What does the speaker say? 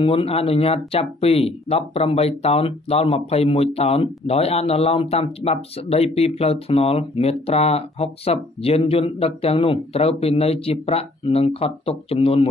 ងន់អនុញ្ញាតចាប់ពី18តោនដល់21តោន ដោយអនុលោមតាមច្បាប់ស្តីពីផ្លូវថ្នល់មាត្រា60 យានយន្តដឹកទាំងនោះត្រូវពិន័យជាប្រាក់និងឃាត់ទុកចំនួន